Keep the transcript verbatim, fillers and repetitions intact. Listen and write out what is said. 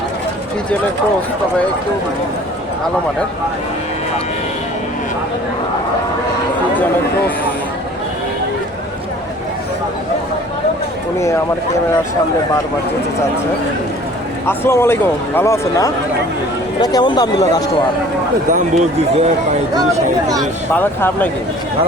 ফ্রিজিয়ানের cross, তবে একটু ভালো মানের ফ্রিজিয়ানের ক্রস। উনি আমার ক্যামেরার সামনে বারবার যেতে চাচ্ছে। আসসালামু আলাইকুম, ভালো আছেন না? এটা কেমন দাম দিল কাস্টমার? দাম বলতেছে পঁয়ত্রিশ সাঁত্রিশ। বাজার খারাপ নাকি?